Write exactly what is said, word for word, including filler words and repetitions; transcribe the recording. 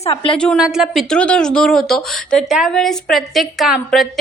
आपल्या जीवनातला पितृदोष दूर होतो, तर त्यावेळेस प्रत्येक काम, प्रत्येक.